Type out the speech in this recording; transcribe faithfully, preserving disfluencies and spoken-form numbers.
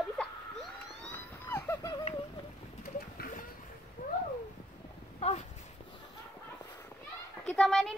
Bisa. Oh. Kita main ini.